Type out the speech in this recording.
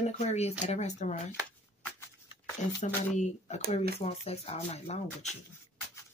Aquarius at a restaurant and somebody, Aquarius, wants sex all night long with you.